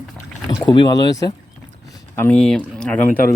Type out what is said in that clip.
খুবই ভালো হয়েছে। আমি আগামীতে আরও।